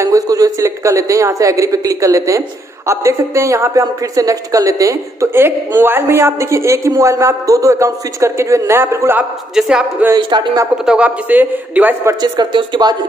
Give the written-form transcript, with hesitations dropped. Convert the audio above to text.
Language को जो है सिलेक्ट कर लेते हैं, यहाँ से एग्री पे क्लिक कर लेते हैं। आप देख सकते हैं यहाँ पे हम फिर से नेक्स्ट कर लेते हैं। तो एक मोबाइल में ही आप देखिए, एक ही मोबाइल में आप दो दो अकाउंट स्विच करके जो है नया बिल्कुल आप जैसे आप स्टार्टिंग में आपको पता होगा आप जैसे डिवाइस परचेस करते हैं उसके बाद।